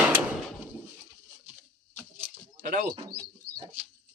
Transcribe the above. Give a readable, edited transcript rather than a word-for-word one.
ચડાવું.